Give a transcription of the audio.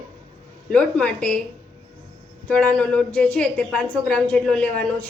લોટ માટે ચણાનો લોટ જે છે તે 500 ગ્રામ જેટલો લેવાનો છે.